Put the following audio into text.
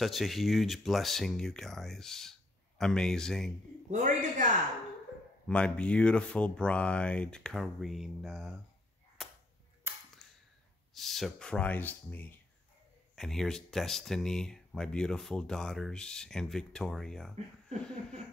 Such a huge blessing, you guys. Amazing. Glory to God. My beautiful bride, Karina, surprised me. And here's Destiny, my beautiful daughters, and Victoria.